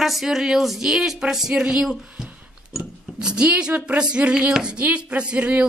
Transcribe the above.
Просверлил здесь, просверлил. Здесь вот просверлил, здесь просверлил.